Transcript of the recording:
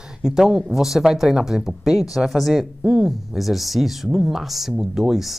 Então, você vai treinar, por exemplo, peito, você vai fazer um exercício, no máximo dois.